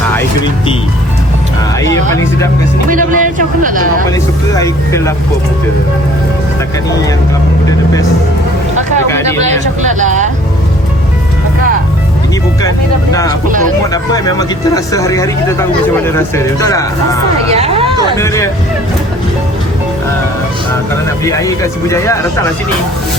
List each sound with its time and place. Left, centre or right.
2.9 s a man's voice: right
4.5 s speech: centre
9.1 s speech: centre
9.4 s speech: right
12.6 s speech: centre
17.5 s a sound: centre
18.2 s speech: centre
21.2 s speech: centre